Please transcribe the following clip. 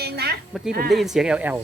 เองนะ เมื่อกี้ผมได้ยินเสียง LL.